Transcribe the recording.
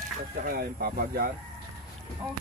Kasi kaya yung papag yan?